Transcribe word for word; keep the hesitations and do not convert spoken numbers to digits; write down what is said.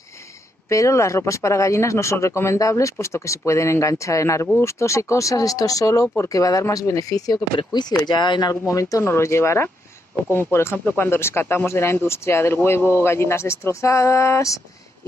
Pero las ropas para gallinas no son recomendables, puesto que se pueden enganchar en arbustos y cosas. Esto es solo porque va a dar más beneficio que perjuicio. Ya en algún momento no lo llevará. O como por ejemplo cuando rescatamos de la industria del huevo gallinas destrozadas.